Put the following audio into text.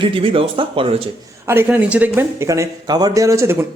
টিভির ব্যবস্থা করা রয়েছে। আর এখানে নিচে দেখবেন এখানে কাভার দেওয়া রয়েছে। দেখুন।